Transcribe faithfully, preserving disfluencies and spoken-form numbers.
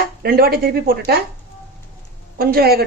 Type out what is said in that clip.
ரெண்டு வாட்டி திருப்பி போட்டுட்டேன். கொஞ்சம் வேக.